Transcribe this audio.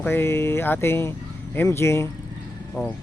Kay Ate MJ. Oh.